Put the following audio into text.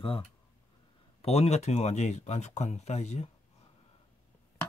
버건디 같은 경우 완전히 완숙한 사이즈.